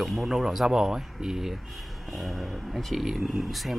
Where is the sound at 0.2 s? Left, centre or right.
Centre.